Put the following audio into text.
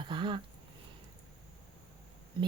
က။